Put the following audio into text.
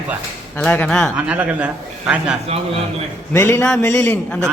நல்லா இருக்கானா? நல்லா இருக்கேன். மெலினா மெலிலின் அந்த.